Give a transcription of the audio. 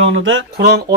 Yonida Qur'on.